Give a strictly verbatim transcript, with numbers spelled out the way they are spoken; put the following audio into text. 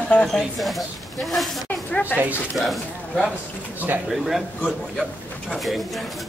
Perfect. Stacy. Travis. Travis. Stay. Ready, Brad? Good boy, yep. Okay.